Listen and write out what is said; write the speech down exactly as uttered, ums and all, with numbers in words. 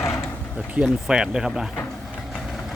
ตะเคียนแฝดเลยครับนะ